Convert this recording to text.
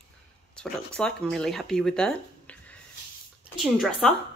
That's what it looks like. I'm really happy with that. Kitchen dresser.